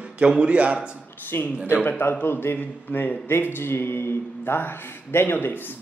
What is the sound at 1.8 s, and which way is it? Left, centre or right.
Speech, left.